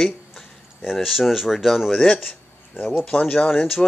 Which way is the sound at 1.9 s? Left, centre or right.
Centre.